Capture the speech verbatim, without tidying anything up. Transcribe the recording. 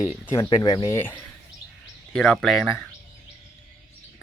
ที่มันเป็นแบบนี้ ที่เราแปลงนะ